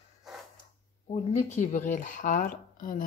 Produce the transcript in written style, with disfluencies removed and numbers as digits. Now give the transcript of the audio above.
واللي كيبغي الحار أنا.